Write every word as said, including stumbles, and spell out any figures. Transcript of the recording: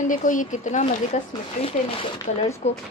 देखो ये कितना मज़े का सिमेट्री से कलर्स को।